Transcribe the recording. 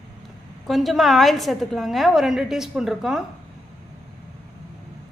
கொஞ்சமாக ஆயில் சேர்த்துக்கலாங்க. ஒரு 2 டீஸ்பூன் இருக்கும்.